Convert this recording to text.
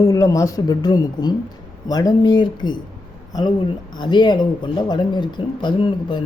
உள்ள மாஸ்டர் பெட்ரூமுக்கும் வடமேற்கு அளவு அதே அளவு கொண்ட வடமேற்கிலும் 11க்கு 15.